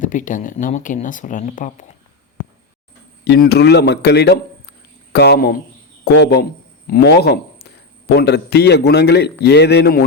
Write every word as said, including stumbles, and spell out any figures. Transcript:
போயிட்டாங்க. நமக்கு என்ன சொல்கிறான்னு பார்ப்போம். இன்றுள்ள மக்களிடம் காமம், கோபம், மோகம் போன்ற தீய குணங்களில் ஏதேனும்.